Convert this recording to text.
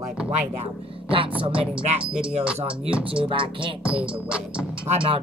Like whiteout. Got so many rap videos on YouTube, I can't fade away. I'm out.